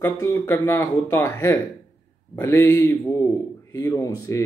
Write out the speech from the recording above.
कत्ल करना होता है, भले ही वो हीरों से।